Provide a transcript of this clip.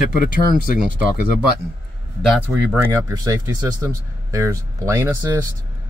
Tip of the turn signal stalk is a button. That's where you bring up your safety systems. There's lane assist.